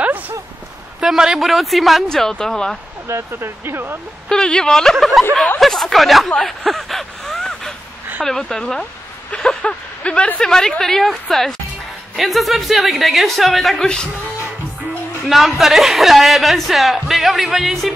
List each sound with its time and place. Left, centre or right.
0.0 s a sound: right
1.0 s a man's voice: centre
3.1 s speech: right
4.3 s speech: centre
6.4 s a sound: centre
8.2 s a man's voice: centre
15.2 s a man's voice: centre